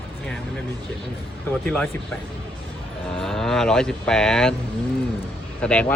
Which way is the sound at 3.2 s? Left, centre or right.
Centre.